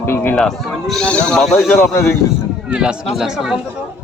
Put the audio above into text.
গিলাস। বাতাইছে আর আপনি রিং দিচ্ছেন। গিলাস গিলাস।